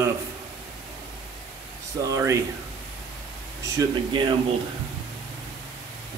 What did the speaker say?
Sorry. Shouldn't have gambled.